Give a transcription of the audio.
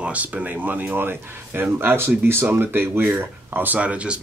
Want to spend their money on it and actually be something that they wear outside of just